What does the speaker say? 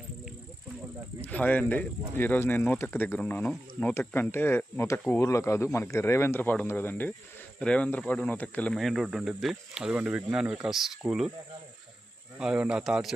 Hi అండి, ఈరోజు నేను నూతక్క దగ్గర ఉన్నాను. నూతక్క అంటే నూతక్క ఊర్లో కాదు, మనకి రేవేంద్రపాడు ఉంది కదండి. రేవేంద్రపాడు నూతక్కెళ్ళి మెయిన్ రోడ్డు ఉండిద్ది. అదిగోండి విజ్ఞాన్ వికాస్ స్కూలు, అదిగోండి ఆ తాటి.